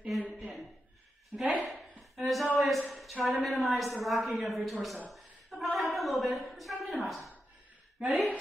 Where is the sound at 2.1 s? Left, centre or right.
Centre.